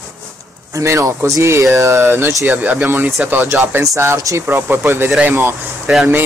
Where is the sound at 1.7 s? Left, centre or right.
Right.